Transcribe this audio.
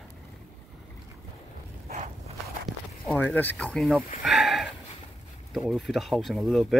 Alright, let's clean up the oil filter housing a little bit.